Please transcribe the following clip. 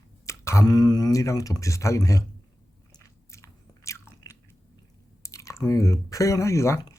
감이랑 좀 비슷하긴 해요. 표현하기가.